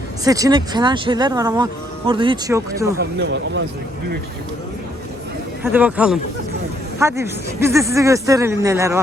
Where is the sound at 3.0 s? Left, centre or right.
Right.